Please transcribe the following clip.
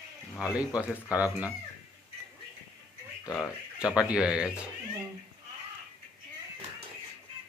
ভালোই প্রসেস, খারাপ না। তা চাপাটি হয়ে গেছে।